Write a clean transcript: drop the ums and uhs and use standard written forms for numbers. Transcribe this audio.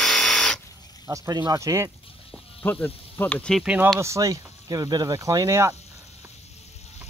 That's pretty much it. Put the tip in, obviously, give it a bit of a clean out.